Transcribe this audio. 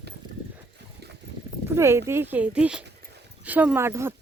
পুরো এদিক এদিক সব মাঠ ভর্তি।